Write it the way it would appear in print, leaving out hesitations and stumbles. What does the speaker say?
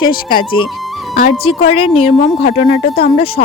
কাজে। আরজিকরের নির্মম ঘটনাটা তো আমরা।